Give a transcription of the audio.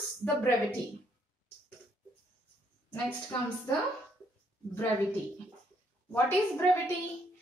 The brevity. Next comes the brevity. What is brevity?